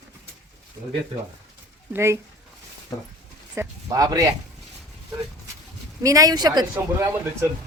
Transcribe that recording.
तुला देतोय मला. लय. बापरे. मी नाही येऊ शकत. 100 वेळा म्हणलं चल.